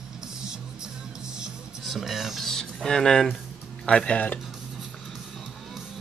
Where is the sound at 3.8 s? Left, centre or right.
Centre.